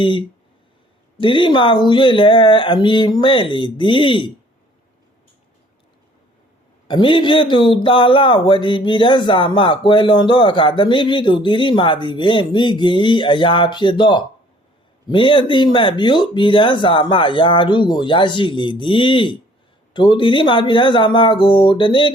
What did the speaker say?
သီရိမာဟူ၍လည်း အမည်မှည့်လေသည်။ အမိဖြစ်သူ သာလဝတီပြည်တန်ဆာမ ကွယ်လွန်သောအခါ သမီးဖြစ်သူ သီရိမာသည်ပင် မိခင်၏အရာဖြစ်သော မင်းအသိအမှတ်ပြု ပြည်တန်ဆာမရာထူးကို ရရှိလေသည်။ ထိုသီရိမာပြည်တန်ဆာမကို တနေ့